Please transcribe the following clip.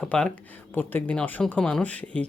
Park. প্রত্যেক দিন অসংখ্য মানুষ এই।